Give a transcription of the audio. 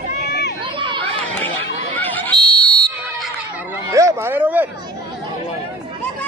ए बाहेर.